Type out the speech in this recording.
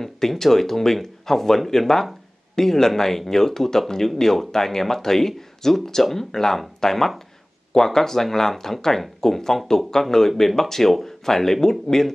Tính trời thông minh, học vấn uyên bác. Đi lần này nhớ thu thập những điều tai nghe mắt thấy, giúp trẫm làm tai mắt. Qua các danh lam thắng cảnh cùng phong tục các nơi bên Bắc Triều, phải lấy bút biên.